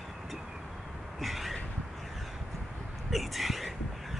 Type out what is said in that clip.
8.